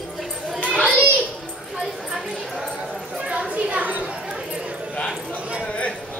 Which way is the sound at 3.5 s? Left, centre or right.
Right.